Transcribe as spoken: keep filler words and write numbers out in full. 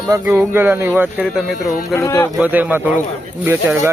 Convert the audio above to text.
બાકી ઉગેલાની વાત કરીએ તો મિત્રો, ઉગેલું તો બધાયમાં થોડુંક બે ચાર.